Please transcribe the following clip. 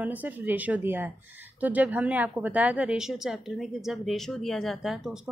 उन्होंने सिर्फ रेशो दिया है। तो जब हमने आपको बताया था रेशो चैप्टर में कि जब रेशो दिया जाता है तो उसको